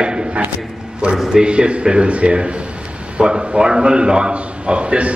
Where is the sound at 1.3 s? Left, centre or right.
Right.